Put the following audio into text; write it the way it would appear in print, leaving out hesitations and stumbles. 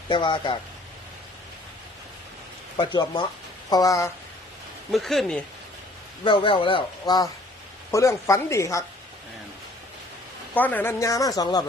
แต่ว่าก็ประจวบเหมาะ เพราะว่าเมื่อคืนนี้แว่วๆแล้วว่าพ่อเรืองฝันดีครับ แม่น ก่อนหน้านั้นย่ามาสองรอบ